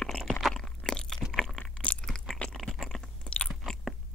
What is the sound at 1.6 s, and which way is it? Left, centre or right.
Crunch, left.